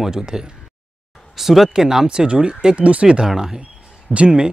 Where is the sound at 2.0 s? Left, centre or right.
Right.